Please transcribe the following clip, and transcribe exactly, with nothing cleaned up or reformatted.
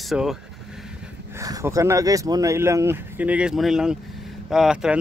So o kana guys, mo na ilang kini guys, mo na ilang uh,